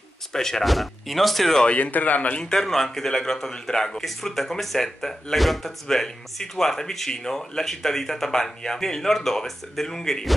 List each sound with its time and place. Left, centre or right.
0.3 s speech: centre
0.7 s speech: centre
1.7 s speech: left
2.5 s speech: centre